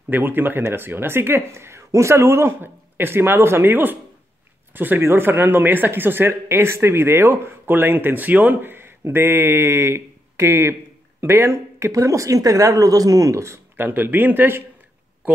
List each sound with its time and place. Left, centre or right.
0.1 s speech: right
11.9 s speech: right
13.7 s speech: right